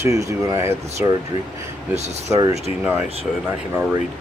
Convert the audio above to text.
Tuesday when I had the surgery. This is Thursday night, so and I can already